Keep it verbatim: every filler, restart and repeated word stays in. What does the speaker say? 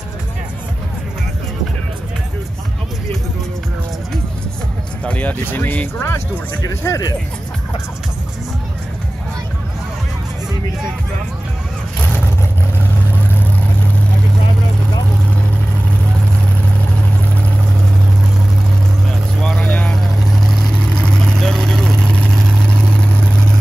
Kita lihat di sini. Garage door to get his head in. You need me to take the truck? I can drive it over double. Ya, suaranya menderu-deru.